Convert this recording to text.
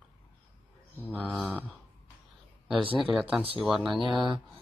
Nah, dari sini kelihatan sih warnanya.